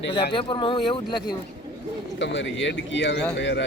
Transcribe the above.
બધા પેપરમાં હું એવું જ લખ્યું. તમારી હેડકી આવે તો યાર.